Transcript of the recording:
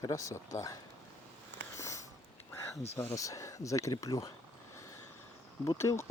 Красота. Зараз закріплю бутилку.